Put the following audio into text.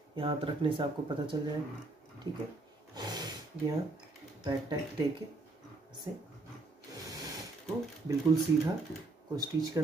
यहाँ हाथ रखने से आपको पता चल जाए, ठीक है। यहाँ बैक टैक दे के ऐसे को बिल्कुल सीधा को स्टिच कर।